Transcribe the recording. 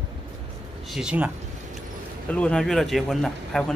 喜庆啊！在路上遇到结婚的，拍婚。